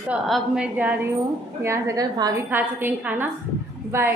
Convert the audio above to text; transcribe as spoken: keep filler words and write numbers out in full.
तो अब मैं जा रही हूँ यहाँ से, अगर भाभी खा चुके हैं खाना। बाय।